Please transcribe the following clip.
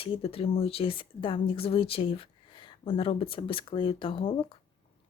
Дотримуючись давніх звичаїв. Вона робиться без клею та голок.